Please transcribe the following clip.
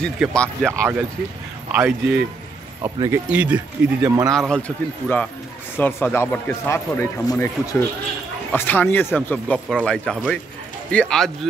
मस्जिद के पास जे आ गेल छी। आइ जे अपने के ईद जे मना रहल छथिन पूरा सर सजावट के साथ। और एहिठाम मने कुछ स्थानीय से हमसब गप करऽ ला चाहबै। ये आज।